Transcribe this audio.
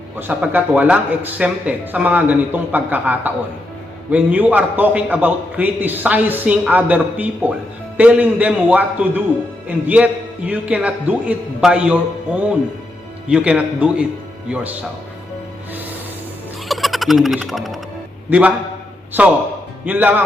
Sapagkat walang exempted sa mga ganitong pagkakataon. When you are talking about criticizing other people, telling them what to do, and yet you cannot do it by your own. You cannot do it yourself. English pa more. Di ba? So, yun lamang.